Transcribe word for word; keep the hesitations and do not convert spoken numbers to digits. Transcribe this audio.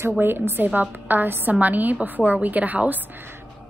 To wait and save up uh, some money before we get a house.